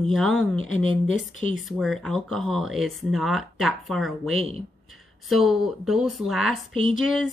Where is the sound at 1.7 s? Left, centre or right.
Centre.